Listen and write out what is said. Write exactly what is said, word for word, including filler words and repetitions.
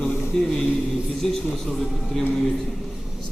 Колективи і фізичні особи підтримують.